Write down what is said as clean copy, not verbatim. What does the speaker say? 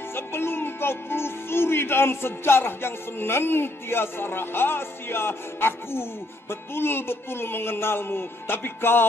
Sebelum kau telusuri dalam sejarah yang senantiasa rahasia, aku betul-betul mengenalmu. Tapi kau